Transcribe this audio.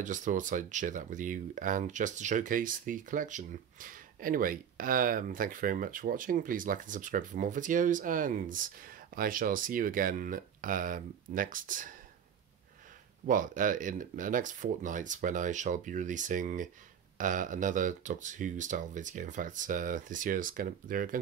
I just thought I'd share that with you and just to showcase the collection. Anyway, thank you very much for watching. Please like and subscribe for more videos, and I shall see you again in the next fortnight when I shall be releasing another Doctor Who style video. In fact, this year there are going